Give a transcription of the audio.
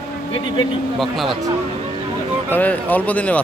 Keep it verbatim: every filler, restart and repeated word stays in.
বেটি বেটি। বকনা বাচ্চা, তবে অল্প দিনে বাচ্চা।